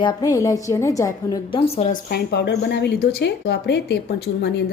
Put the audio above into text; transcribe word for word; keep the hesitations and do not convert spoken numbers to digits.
આપણે ઇલાયચી અને જાયફળનો એકદમ સરસ ફાઇન પાવડર બનાવી લીધો છે, તો આપણે તે પણ ચૂરમાની અંદર.